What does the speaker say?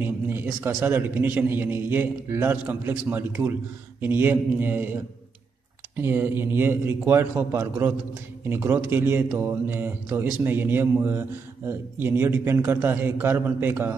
इसका सादा डेफिनेशन है, यानी ये large complex molecule, यानी ये रिक्वायर्ड हो फॉर ग्रोथ, यानी ग्रोथ के लिए। तो इसमें यानी ये डिपेंड करता है कार्बन पे का।